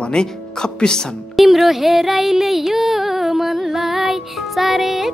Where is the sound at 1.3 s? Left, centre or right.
Centre.